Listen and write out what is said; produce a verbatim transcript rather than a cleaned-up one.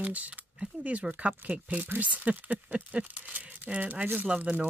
I think these were cupcake papers. And I just love the noise.